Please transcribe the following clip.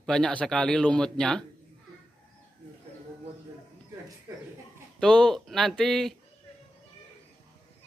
Banyak sekali lumutnya. Tuh nanti.